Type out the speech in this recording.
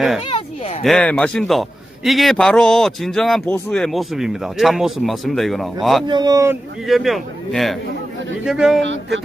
해야지. 예, 맞습니다. 이게 바로 진정한 보수의 모습입니다. 참 모습 맞습니다, 이거는. 아, 대통령은 이재명. 예. 이재명.